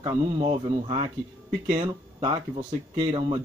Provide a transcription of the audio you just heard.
Num móvel, num rack pequeno, tá? Que você queira uma